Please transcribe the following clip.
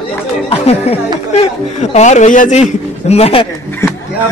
और भैया जी मैं।